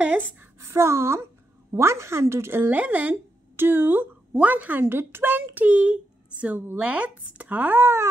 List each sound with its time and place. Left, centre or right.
0.0 s a sound: right
0.6 s a woman's voice: right
2.7 s speech: right